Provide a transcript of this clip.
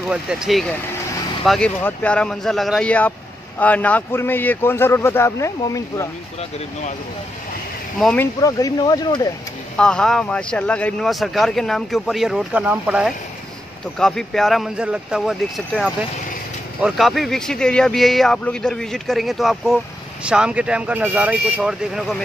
बोलते हैं, ठीक है। बाकी बहुत प्यारा मंजर लग रहा है ये। आप नागपुर में ये कौन सा रोड बताया आपने? मोमिनपुरा। मोमिनपुरा गरीब नवाज रोड। मोमिनपुरा गरीब नवाज रोड है। हाँ हाँ माशाल्लाह, गरीब नवाज सरकार के नाम के ऊपर ये रोड का नाम पड़ा है। तो काफ़ी प्यारा मंजर लगता हुआ देख सकते हो यहाँ पे, और काफ़ी विकसित एरिया भी है ये। आप लोग इधर विजिट करेंगे तो आपको शाम के टाइम का नज़ारा ही कुछ और देखने को मिलेगा।